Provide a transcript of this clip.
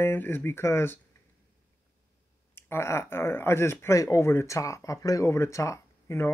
Is because I just play over the top. I play over the top. You know,